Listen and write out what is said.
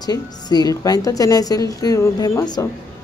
Silk ପାଇଁ ତ Chennai silk famous.